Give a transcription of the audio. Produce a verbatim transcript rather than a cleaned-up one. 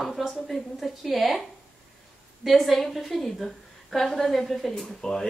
A próxima pergunta que é: desenho preferido. Qual é o seu desenho preferido? Pô, aí.